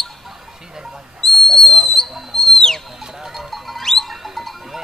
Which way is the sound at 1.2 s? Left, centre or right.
Centre.